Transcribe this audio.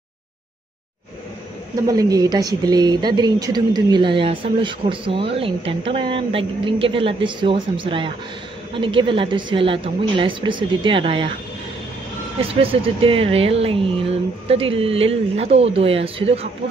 རྣམ་པ་ལྷན་རྒྱས་ཀྱི་བཀྲ་ཤིས་བདེ་ལེགས། ད་དེ་རིང་ཆུ་འཐུང་འཐུང་གི་ལ་ཡ་བསམ་བློ་ཞིག་འཁོར་སོང་ལེན་ཏན་ཏན། ད་དེ་རིང་ཀེ་ཧྥེ་ལ་ཏེ་བཟོ་བསམ་སོང་ར་ཡ། ཨ་ནི་ཀེ་ཧྥེ་ལ་ཏེ་བཟོས་ལ་དང་པོ་ཉིད་ལ་ཨེས་པྲེ་སོ་དེ་བཏོན་ར་ཡ། ཨེས་པྲེ་སོ་དེ་བཏོན་རེད་ལེན། ད་དེ་ལས་སླ་ཏོག་འདུག་ཡ། བཟོ་དུས་ཁག་པོ།